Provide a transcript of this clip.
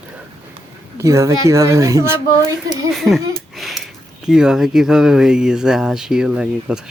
কিভাবে কিভাবে হয়ে তোমার বউই করেছে। কিভাবে কিভাবে হয়ে গিয়েছে, হাসিও লাগে কথা।